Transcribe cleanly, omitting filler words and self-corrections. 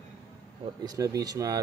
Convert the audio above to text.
और इसमें बीच में आ